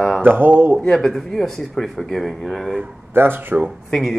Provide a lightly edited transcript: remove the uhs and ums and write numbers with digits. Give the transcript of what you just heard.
The whole... Yeah, but the UFC is pretty forgiving, you know. That's true. Thingy.